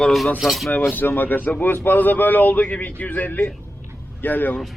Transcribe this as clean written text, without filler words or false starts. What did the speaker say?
Isparozdan satmaya başlayalım arkadaşlar. Bu ısparoz da böyle olduğu gibi 250. Gel yavrum.